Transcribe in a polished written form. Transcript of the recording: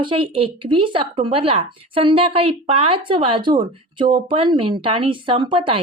21 ऑक्टोबरला संध्याकाळी 5 वाजून 54 मिनिटांनी संपत आहे.